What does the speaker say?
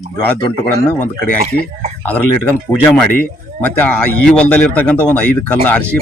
ಜೋಳದ ದೊಂಟುಗಳನ್ನು ಒಂದು ಕಡೆ ಹಾಕಿ ಅದರಲ್ಲಿ ಇಟ್ಕೊಂಡು ಪೂಜೆ ಮಾಡಿ, ಮತ್ತು ಈ ಹೊಲದಲ್ಲಿ ಇರ್ತಕ್ಕಂಥ ಒಂದು 5 ಕಲ್ಲು ಆರಿಸಿ.